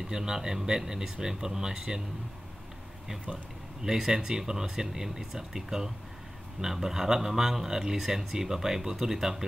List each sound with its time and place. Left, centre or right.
0.0 s speech: centre
3.8 s speech: centre